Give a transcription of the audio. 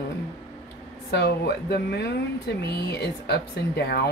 So the moon to me is ups and downs.